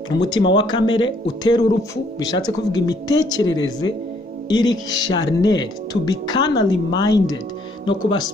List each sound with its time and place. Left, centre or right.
0.1 s speech: centre